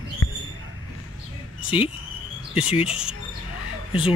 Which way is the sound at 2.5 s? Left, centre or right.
Centre.